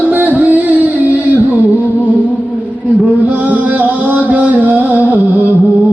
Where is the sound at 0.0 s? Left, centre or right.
Right.